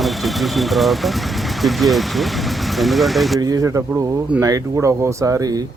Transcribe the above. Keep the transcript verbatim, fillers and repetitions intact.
Check చేసిన తర్వాత fit చేయొచ్చు. ఎందుకంటే ఫిట్ చేసేటప్పుడు నైట్ కూడా ఒక్కోసారి.